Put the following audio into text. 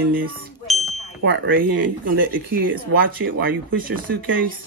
In this part right here, you can let the kids watch it while you push your suitcase.